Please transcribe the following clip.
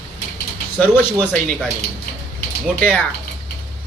सर्व शिवसैनिकांनी मोठ्या.